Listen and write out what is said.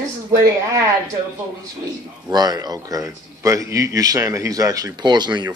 This is where they hide until the police leave. Right, okay. But you're saying that he's actually poisoning your